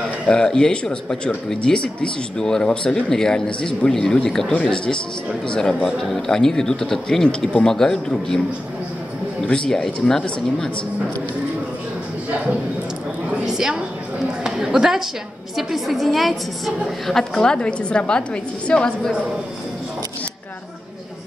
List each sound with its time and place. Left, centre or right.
0.3 s speech: centre
5.9 s a woman's voice: centre
6.2 s speech: centre
9.5 s speech: centre
13.5 s a woman's voice: centre; by 18.9 s left